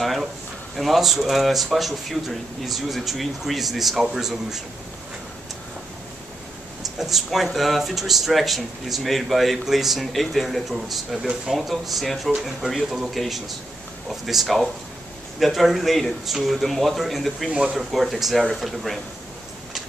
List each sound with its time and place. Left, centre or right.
0.0 s a sound: centre
0.7 s speech: centre
7.0 s speech: centre
17.5 s speech: centre
17.7 s speech: centre